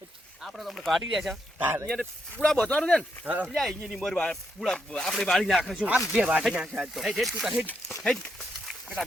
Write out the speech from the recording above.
આપણે તો હમણાં કાઢી રહ્યા છે. તારે. અહીંયા પૂળા બધવાનું છે ને. હા. એટલે અહીંયાની મર પૂળા આપણે વાળી નાખીશું. આમ બે વાટી નાખે આજ તો. હેડ હેડ, તું તાર હેડ હેડ. બેટા.